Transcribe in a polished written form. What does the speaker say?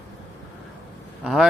Hi.